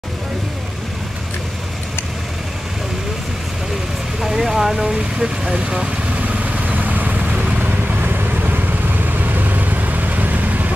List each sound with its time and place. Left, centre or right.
4.2 s speech: centre
6.2 s vehicle: right
7.8 s vehicle: right